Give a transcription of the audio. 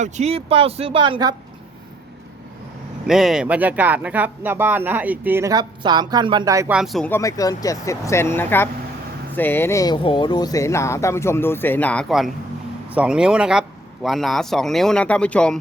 ชี้เป้าซื้อบ้านครับ นี่บรรยากาศนะครับหน้าบ้านนะฮะอีกทีนะครับสามขั้นบันไดความสูงก็ไม่เกิน 70 เซนนะครับ เสนี่โอ้โหดูเสหนาท่านผู้ชมดูเสหนาก่อน 2 นิ้วนะครับหวานหนา 2 นิ้วนะท่านผู้ชม